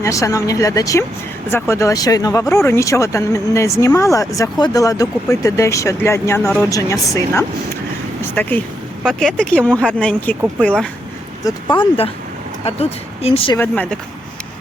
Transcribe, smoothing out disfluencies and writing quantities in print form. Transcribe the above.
Шановні глядачі, заходила щойно в Аврору, нічого там не знімала, заходила докупити дещо для дня народження сина. Ось такий пакетик йому гарненький купила. Тут панда, а тут інший ведмедик.